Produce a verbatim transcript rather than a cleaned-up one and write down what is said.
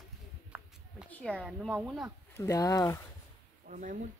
Păi ce e aia? Numai una? Da. Ori mai mult.